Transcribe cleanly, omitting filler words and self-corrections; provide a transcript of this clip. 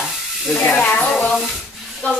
The gas. Oh, well.